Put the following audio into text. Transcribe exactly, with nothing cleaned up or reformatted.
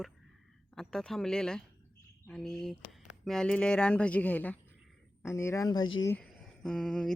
आत्ता थांबलेला आहे आणि मी आलेले आहे रानभाजी घ्यायला आणि रानभाजी अं,